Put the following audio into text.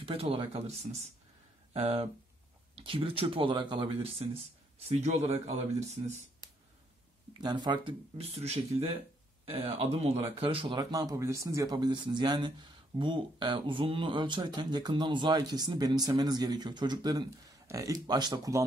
Pipet olarak alırsınız. Kibrit çöpü olarak alabilirsiniz. Silgi olarak alabilirsiniz. Yani farklı bir sürü şekilde adım olarak, karış olarak ne yapabilirsiniz? Yapabilirsiniz. Yani bu uzunluğu ölçerken yakından uzağa ilkesini benimsemeniz gerekiyor. Çocukların ilk başta kullandığı